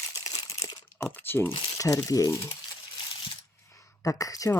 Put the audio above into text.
odcień czerwieni. Tak chciałam.